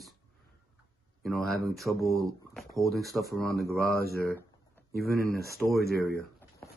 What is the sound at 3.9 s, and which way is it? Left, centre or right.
Speech, left.